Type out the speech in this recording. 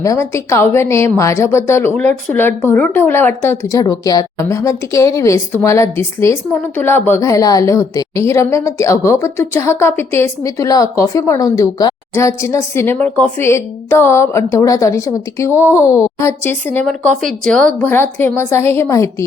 रम्या म्हणते, काव्याने माझ्याबद्दल उलट सुलट भरून ठेवला वाटतं तुझ्या डोक्यात. रम्या म्हणते की एनिवेज, तुम्हाला दिसलेस म्हणून तुला बघायला आले होते. आणि ही रम्या म्हणते, अगं पण तू चहा का पितेस? मी तुला कॉफी बनवून देऊ का? माझ्या हातची ना सिनेमन कॉफी एकदम. आणि तेवढ्यात अनिशा म्हणते की हो हो, हातची सिनेमन कॉफी जगभरात फेमस आहे हे माहिती.